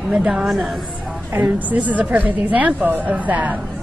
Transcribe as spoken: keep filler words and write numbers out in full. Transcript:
Madonnas. And this is a perfect example of that.